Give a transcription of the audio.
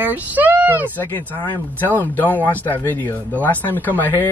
Shit. For the second time, tell him don't watch that video. The last time he cut my hair,